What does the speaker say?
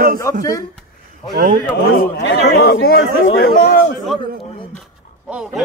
Up, Jaden? Oh, come on, boys, move it, Miles. Oh.